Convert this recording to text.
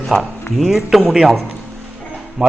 கால் நீட்டு முடி ஆகுது.